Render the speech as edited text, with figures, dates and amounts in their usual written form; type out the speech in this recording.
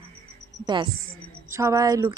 ব্যাস, সবাই।